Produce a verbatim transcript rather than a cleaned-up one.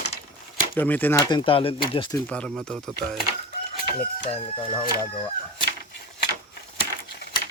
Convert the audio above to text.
Gamitin natin talent ni Justin para matuto tayo. Next time, ikaw na ang gagawa.